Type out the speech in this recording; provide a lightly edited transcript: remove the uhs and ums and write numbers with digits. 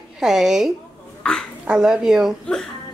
Hey, I love you.